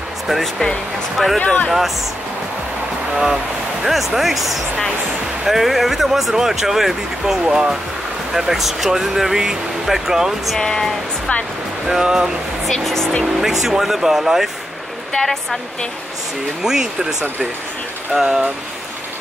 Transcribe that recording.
Spanish better than us. Yeah, it's nice. It's nice. Every time once in a while I travel and meet people who have extraordinary backgrounds. Yeah, it's fun. It's interesting. Makes you wonder about life. Interesante. Sí, muy interesante.